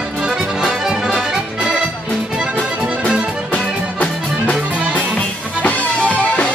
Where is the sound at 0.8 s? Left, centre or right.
Centre.